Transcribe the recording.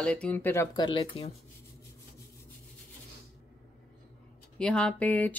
लेती हूँ, उन पर रब कर लेती हूँ। यहाँ पे।